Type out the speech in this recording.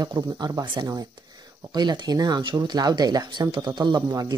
يقرب من 4 سنوات. وقيلت حينها عن شروط العودة إلى حسام تتطلب معجزة.